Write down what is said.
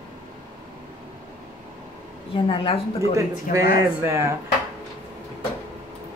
Για να αλλάζουν τα κορίτσια μας. Βέβαια.